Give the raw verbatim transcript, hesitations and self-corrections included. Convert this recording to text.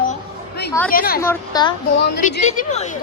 Ve Hardest genel Mode'da. Dolandırıcı. Bitti değil mi oyun?